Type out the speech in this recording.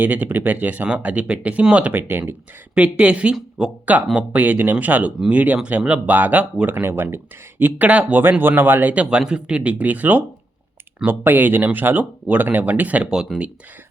ఏదైతే ప్రిపేర్ చేసామో అది పెట్టేసి మూత పెట్టేయండి. పెట్టేసి ఒక్క 35 నిమిషాలు మీడియం ఫ్లేమ్లో బాగా ఉడకనివ్వండి. ఇక్కడ ఓవెన్ ఉన్న వాళ్ళైతే 150 డిగ్రీస్లో 35 నిమిషాలు ఉడకనివ్వండి, సరిపోతుంది.